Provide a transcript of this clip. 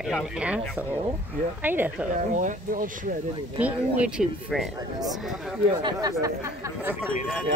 In Athol, Idaho. Meeting YouTube friends. Yeah.